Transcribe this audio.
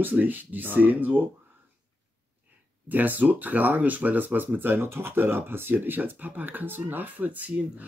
Gruselig, die Szenen so. Der ist so tragisch, weil das, was mit seiner Tochter da passiert. Ich als Papa kann es so nachvollziehen.